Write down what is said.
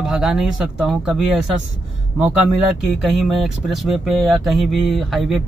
भगा नहीं सकता हूँ। कभी ऐसा मौका मिला कि कहीं मैं एक्सप्रेसवे पे या कहीं भी हाईवे।